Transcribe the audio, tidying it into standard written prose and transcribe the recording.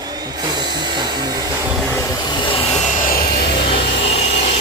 দেখতেই পাচ্ছেন সম্পূর্ণরূপে তৈরি হয়ে গেছে মেশিন দিয়ে।